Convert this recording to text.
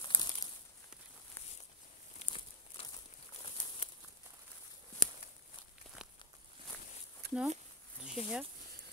No? Schau her.